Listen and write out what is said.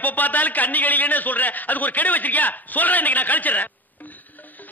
எப்ப பார்த்தாலும் கண்ணி கழிலன்னு சொல்றேன், அதுக்கு ஒரு கெடு வச்சிருக்கியா? சொல்றேன், இன்னைக்கு நான் கழிச்சிடுறேன்.